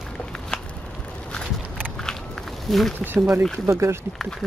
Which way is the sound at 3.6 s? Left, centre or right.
Right.